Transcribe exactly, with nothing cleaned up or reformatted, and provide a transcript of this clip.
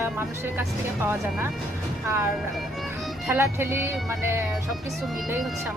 মানুষের কাছ থেকে পাওয়া যায় না। আর ঠেলাঠেলি মানে সব কিছু মিলেই হচ্ছে।